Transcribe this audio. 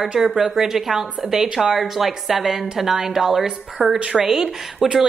Larger brokerage accounts, they charge like $7 to $9 per trade, which really